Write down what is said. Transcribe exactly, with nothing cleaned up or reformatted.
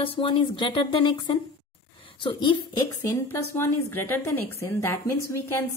Plus one is greater than xn. So if xn plus one is greater than xn, that means we can